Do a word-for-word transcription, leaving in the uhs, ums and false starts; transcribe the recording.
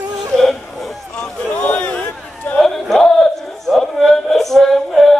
Ngati zaruremeswe.